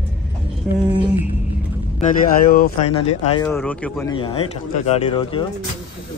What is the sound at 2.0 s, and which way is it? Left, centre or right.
Speech, left.